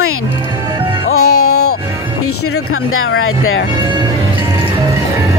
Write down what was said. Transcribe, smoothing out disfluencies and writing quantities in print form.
Oh, he should have come down right there.